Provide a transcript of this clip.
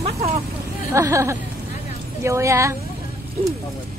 Mắt không? Vui à.